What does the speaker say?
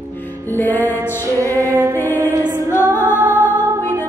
Let's share this love with